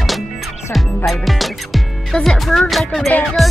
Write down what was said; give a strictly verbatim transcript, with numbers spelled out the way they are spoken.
Certain viruses. Does it hurt like a regular?